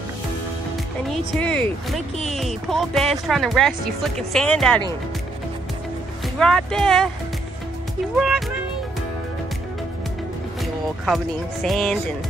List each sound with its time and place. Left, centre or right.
1.1 s speech: centre
6.2 s speech: centre
8.2 s speech: centre
11.6 s speech: centre